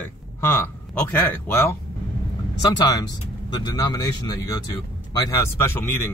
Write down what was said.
Huh. Okay, well, sometimes the denomination that you go to might have special meetings.